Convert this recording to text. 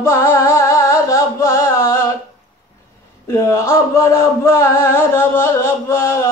Aman aman. Aman aman aman aman.